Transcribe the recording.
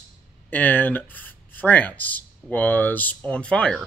In France was on fire.